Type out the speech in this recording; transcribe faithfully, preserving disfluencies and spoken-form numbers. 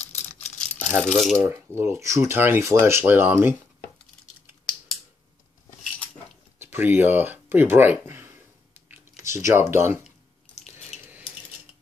I have a regular little True Tiny flashlight on me. It's pretty, uh, pretty bright. Gets the job done.